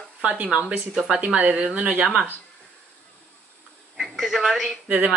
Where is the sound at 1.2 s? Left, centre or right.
Right.